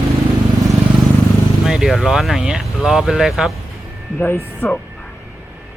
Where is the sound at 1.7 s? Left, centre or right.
Centre.